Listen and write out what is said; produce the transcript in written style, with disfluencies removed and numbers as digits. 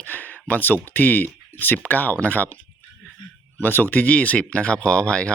วันศุกร์ที่ 19 นะครับ วันศุกร์ที่ 20 นะครับ ขออภัยครับ